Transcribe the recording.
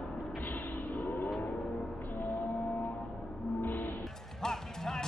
Hockey time.